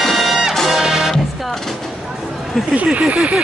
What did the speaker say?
Hi, Scott.